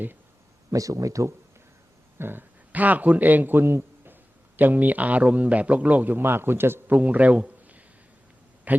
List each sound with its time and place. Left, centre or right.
0.7 s speech: right
2.1 s speech: right
2.7 s a man's voice: right
6.1 s a man's voice: right
6.9 s a man's voice: right